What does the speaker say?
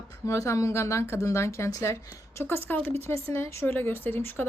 Murathan Mungan'dan Kadından Kentler. Çok az kaldı bitmesine. Şöyle göstereyim. Şu kadar.